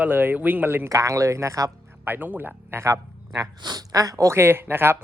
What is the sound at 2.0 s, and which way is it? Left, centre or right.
Speech, right.